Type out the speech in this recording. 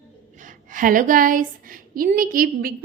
Hello guys, இன்னைக்கு big